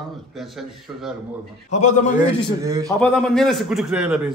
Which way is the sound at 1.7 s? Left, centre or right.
Left.